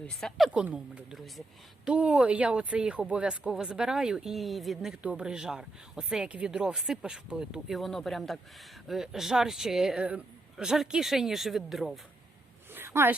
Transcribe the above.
Економлю, друзі. То я оце їх обов'язково збираю, і від них добрий жар. Оце як відро всипеш в плиту, і воно прям так жарче, жаркіше, ніж від дров. А